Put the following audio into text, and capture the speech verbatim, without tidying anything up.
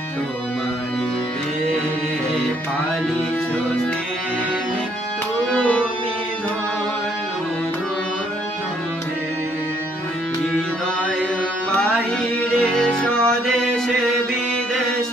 তোমারি দেহে পালিছ স্নেহে, তুমি ধন্য ধন্য হে। হৃদয় বাহিরে স্বদেশে বিদেশে।